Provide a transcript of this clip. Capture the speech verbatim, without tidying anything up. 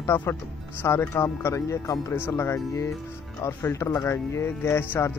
फटाफट सारे काम करेंगे, कंप्रेसर लगाएंगे और फिल्टर लगाएंगे, गैस चार्ज।